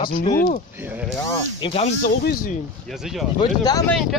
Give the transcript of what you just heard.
Was denn du? Ja. Eben haben sie es doch auch gesehen. Ja, sicher. Ich wollte da meinen.